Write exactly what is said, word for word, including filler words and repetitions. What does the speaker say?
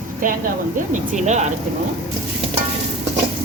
தேங்காய் வந்து மிக்சியில் அரைக்கணும்.